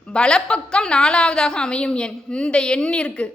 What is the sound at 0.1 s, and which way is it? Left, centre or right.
A woman's voice, centre.